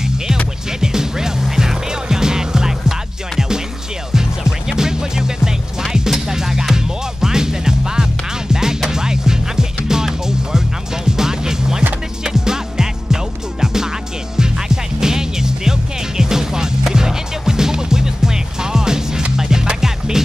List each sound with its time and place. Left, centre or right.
0.7 s music: centre